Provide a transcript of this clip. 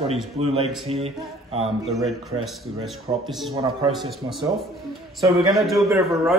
Got his blue legs here, the red crest, the red crop. This is one I processed myself. So we're going to do a bit of a roast.